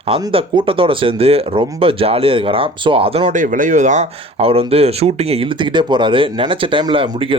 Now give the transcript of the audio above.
அந்த கூட்டத்தோடு சேர்ந்து ரொம்ப ஜாலியாக இருக்கிறான். ஸோ அதனுடைய விளைவு தான் அவர் வந்து ஷூட்டிங்கை இழுத்துக்கிட்டே போகிறாரு. நினச்ச டைமில் முடிக்கிறது.